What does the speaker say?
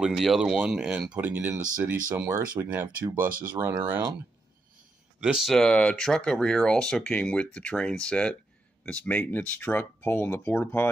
The other one and putting it in the city somewhere so we can have two buses running around. This truck over here also came with the train set. This maintenance truck pulling the porta potty.